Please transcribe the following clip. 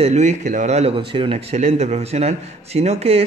De Luis, que la verdad lo considero un excelente profesional, sino que